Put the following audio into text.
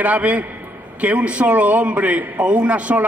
Grave que un solo hombre o una sola